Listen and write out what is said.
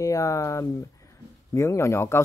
miếng nhỏ nhỏ cao.